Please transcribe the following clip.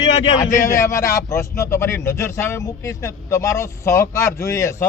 આજે હવે અમારે આ પ્રશ્ન તમારી નજર સામે મૂકીશ ને તમારો સહકાર જોઈએ.